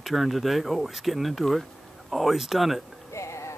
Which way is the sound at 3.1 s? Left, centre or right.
Left.